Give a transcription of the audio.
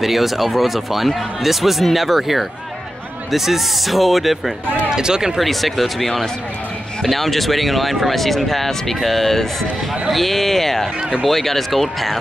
Videos of Worlds of Fun. This was never here. This is so different. It's looking pretty sick though, to be honest. But now I'm just waiting in line for my season pass because, yeah, your boy got his gold pass.